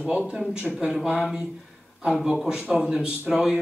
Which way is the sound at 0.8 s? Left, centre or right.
Centre.